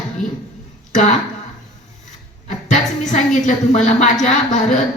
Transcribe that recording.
नाही का? आत्ताच मी सांगितलं तुम्हाला, माझ्या भारत.